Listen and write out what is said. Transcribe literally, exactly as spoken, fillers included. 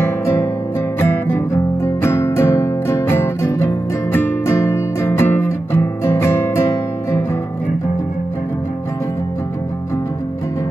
(no speech)